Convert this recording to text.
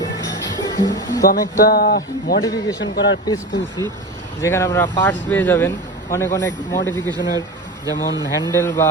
তো আমি একটা মডিফিকেশন করার পেজ খুলছি, যেখানে আপনারা পার্টস পেয়ে যাবেন অনেক অনেক মডিফিকেশনের, যেমন হ্যান্ডেল।